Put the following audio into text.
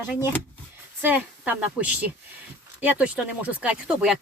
Ні. Це там на пущі. Я точно не можу сказати, хто, бо я.